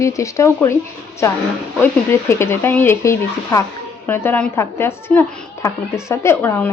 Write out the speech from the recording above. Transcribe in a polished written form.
চেষ্টাও করি, চায় না, ওই পিঁপড়ে থেকে যায়। তাই আমি রেখেই দিচ্ছি, থাক, ওখানে তো আর আমি থাকতে আসছি না, ঠাকুরদের সাথে ওরাও না।